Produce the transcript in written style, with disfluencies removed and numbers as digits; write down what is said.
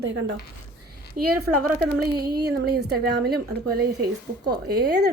കണ്ടോ, ഈ ഒരു ഫ്ലവറൊക്കെ നമ്മൾ ഇൻസ്റ്റാഗ്രാമിലും അതുപോലെ ഈ ഫേസ്ബുക്കോ ഏത്.